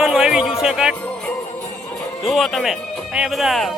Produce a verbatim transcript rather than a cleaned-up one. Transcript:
આવી ગયું છે કાંઈક. જુઓ તમે, અહીંયા બધા.